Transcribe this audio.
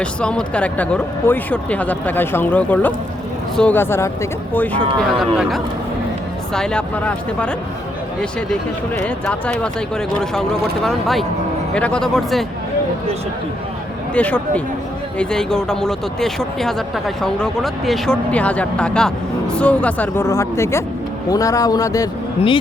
বেশ চমৎকার একটা গরু 65,000 টাকায় সংগ্রহ করলো চৌগাছার হাট থেকে, 65,000 টাকা। চাইলে আপনারা আসতে পারেন, এসে দেখে শুনে যাচাই বাছাই করে গরু সংগ্রহ করতে পারেন। ভাই এটা কত পড়ছে? 63। এই যে এই গরুটা মূলত 63,000 টাকায় সংগ্রহ করলো, 63,000 টাকা চৌগাছার গরুর হাট থেকে। ওনারা ওনাদের নিজ।